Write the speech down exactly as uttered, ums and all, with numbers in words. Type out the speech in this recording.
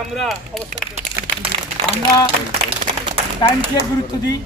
আমরা অবস্থান করছি। আমরা টাইমকে গুরুত্ব দিই।